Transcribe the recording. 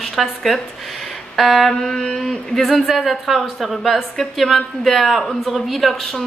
Stress gibt. Wir sind sehr, sehr traurig darüber. Es gibt jemanden, der unsere Vlogs schon